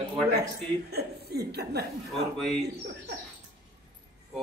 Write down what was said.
एक्वाटेक्स की। और भाई।